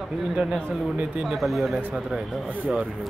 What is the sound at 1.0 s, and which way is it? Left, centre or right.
Speech, right.